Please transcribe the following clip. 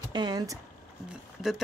And the